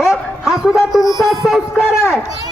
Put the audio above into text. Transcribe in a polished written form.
हा सुद्धा तुमचा संस्कार आहे.